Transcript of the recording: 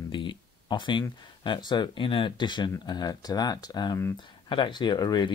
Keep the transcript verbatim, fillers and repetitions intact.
The offing. Uh, so in addition uh, to that, um, had actually a really